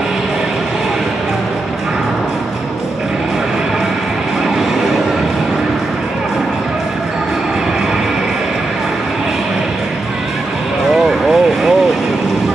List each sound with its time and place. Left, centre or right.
11.1 s vehicle: centre